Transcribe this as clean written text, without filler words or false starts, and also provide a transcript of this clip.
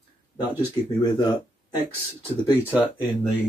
That just gives me with x to the beta in the